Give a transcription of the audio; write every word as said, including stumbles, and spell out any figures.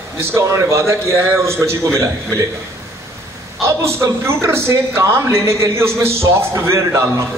जिसका उन्होंने वादा किया है और उस बच्ची को मिला मिलेगा। अब उस कंप्यूटर से काम लेने के लिए उसमें सॉफ्टवेयर डालना।